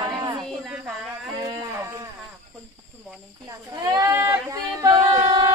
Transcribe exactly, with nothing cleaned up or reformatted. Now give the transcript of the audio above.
นี่นะคะ ขอบคุณค่ะคุณคุณหมอหนึ่งที่ Happy birthday.